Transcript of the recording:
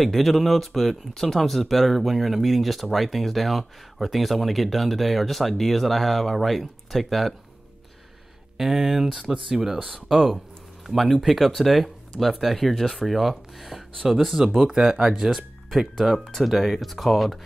Take digital notes, but sometimes it's better when you're in a meeting just to write things down, or things I want to get done today, or just ideas that I have. I write, take that. And let's see what else. Oh, my new pickup today, left that here just for y'all. So this is a book that I just picked up today. It's called